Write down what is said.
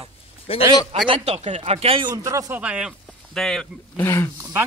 Atentos, que aquí hay un trozo de.